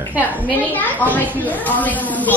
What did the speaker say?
Yeah, Minnie, I'll make you.